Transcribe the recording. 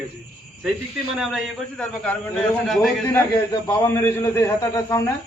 সেই দিক থেকে মানে আমরা ইয়ে করছি, তারপর কার্বন ডাই অক্সাইড আনতে গেছিলাম। বাবা মেরেছিল সেই হেতাটার সামনে।